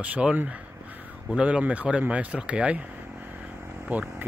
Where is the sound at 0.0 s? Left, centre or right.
Right.